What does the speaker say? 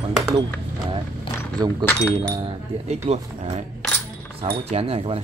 Bằng đất nung. Đấy, dùng cực kỳ là tiện ích luôn. Đấy, 6 cái chén này các bạn này.